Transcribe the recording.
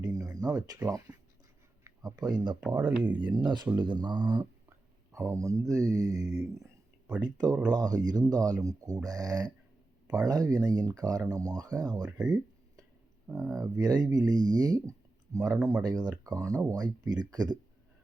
அப்படின்னு வேணால் வச்சுக்கலாம். அப்போ இந்த பாடல் என்ன சொல்லுதுன்னா, அவன் படித்தவர்களாக இருந்தாலும் கூட பழவினையின் காரணமாக அவர்கள் விரைவிலேயே மரணம் அடைவதற்கான வாய்ப்பு இருக்குது.